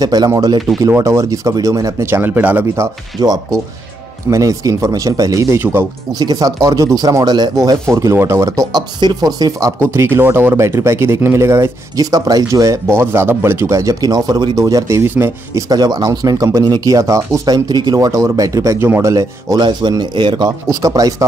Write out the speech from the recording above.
पहला मॉडल है 2 kilowatt hour, जिसका वीडियो मैंने अपने चैनल पे डाला भी था, जो आपको मैंने इसकी इन्फॉर्मेशन पहले ही दे चुका हूँ। उसी के साथ और जो दूसरा मॉडल है वो है 4 किलोवाट आवर। तो अब सिर्फ और सिर्फ आपको 3 kilowatt hour battery pack ही देखने मिलेगा गाइस, जिसका प्राइस जो है बहुत ज़्यादा बढ़ चुका है। जबकि 9 फरवरी 2023 में इसका जब अनाउंसमेंट कंपनी ने किया था उस time 3 kilowatt hour battery pack जो मॉडल है ओला S1 air का, उसका प्राइस था।